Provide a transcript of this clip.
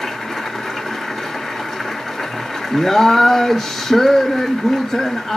Ja, schönen guten